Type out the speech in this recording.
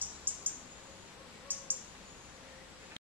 (no speech)